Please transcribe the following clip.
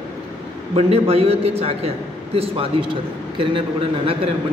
બંને ભાઈઓએ તે ચાખ્યા, તે સ્વાદિષ્ટ હતા. કેરીના ટુકડા નાના કર્યા.